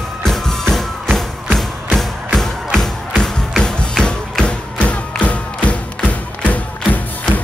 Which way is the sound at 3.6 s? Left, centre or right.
Centre.